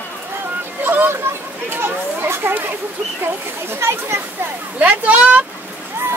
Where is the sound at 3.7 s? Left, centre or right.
Right.